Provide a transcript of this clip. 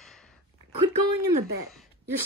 Quit going in the bed. You're